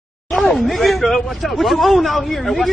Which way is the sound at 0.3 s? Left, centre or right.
Centre.